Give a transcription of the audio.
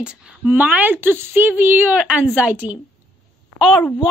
Mild to severe anxiety. Or